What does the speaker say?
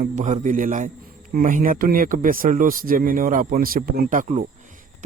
भर दिलेला आहे. महिन्यातून एक बेसल डोस जमिनीवर आपण शिपडून टाकलो.